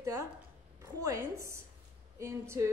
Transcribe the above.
Points into